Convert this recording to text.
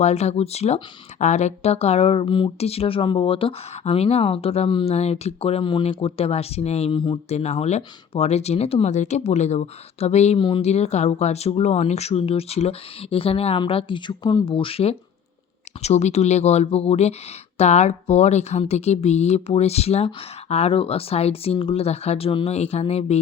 গোপাল ঠাকুর ছিল আর একটা কারোর মূর্তি ছিল সম্ভবত। আমি না অতটা মানে ঠিক করে মনে করতে পারছি না এই মুহূর্তে, না হলে পরে জেনে তোমাদেরকে বলে দেবো। তবে এই মন্দিরের কারুকার্যগুলো অনেক সুন্দর ছিল। এখানে আমরা কিছুক্ষণ বসে ছবি তুলে গল্প করে তারপর এখান থেকে বেরিয়ে পড়েছিলাম আরও সাইট সিনগুলো দেখার জন্য। এখানে।